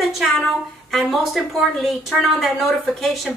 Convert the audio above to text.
The channel, and most importantly, turn on that notification.